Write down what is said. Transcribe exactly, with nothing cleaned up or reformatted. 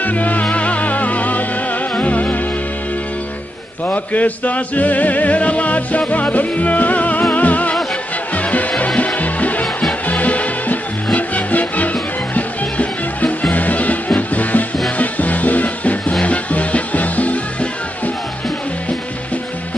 Perché stasera la già fa tornare.